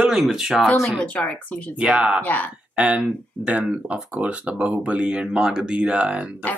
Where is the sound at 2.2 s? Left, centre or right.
Left.